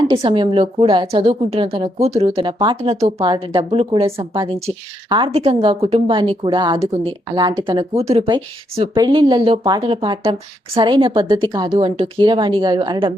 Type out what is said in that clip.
అలాంటి సమయంలో కూడా చదువుకుంటున్న తన కూతురు తన పాటలతో డబ్బులు కూడా సంపాదించి ఆర్థికంగా కుటుంబాన్ని కూడా ఆదుకుంది. అలాంటి తన కూతురుపై పెళ్లిళ్లలో పాటలు పాడటం సరైన పద్ధతి కాదు అంటూ కీరవాణి గారు అనడం.